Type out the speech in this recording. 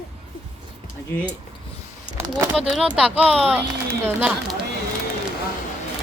Kuv koj twb noj tas koj ntawm no.